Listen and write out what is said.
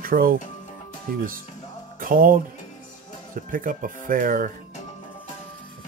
He was called to pick up a fare.